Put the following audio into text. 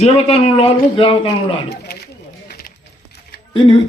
జీవతనులాలు దేవతనులాలు.